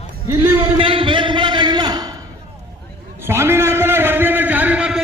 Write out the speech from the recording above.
ಇಲ್ಲಿ ಒಂದು ಮೇಲೆ ಭಯ ತಗೊಳಕಾಗಿಲ್ಲ. ಸ್ವಾಮಿನಾಥನ ವರದಿಯನ್ನು ಜಾರಿ ಮಾಡ್ತಾ.